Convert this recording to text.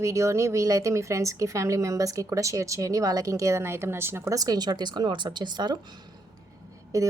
వీడియోని వీలైతే మీ ఫ్రెండ్స్కి, ఫ్యామిలీ మెంబర్స్కి కూడా షేర్ చేయండి. వాళ్ళకి ఇంకేదైనా ఐటమ్ నచ్చినా కూడా స్క్రీన్ షాట్ తీసుకొని వాట్సాప్ చేస్తారు. ఇది.